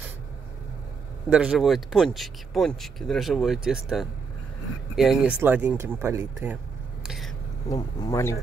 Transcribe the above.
Дрожжевое, пончики, дрожжевое тесто. И они сладеньким политые. Ну, маленькие.